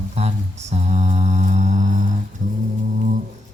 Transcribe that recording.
กัน สาธุ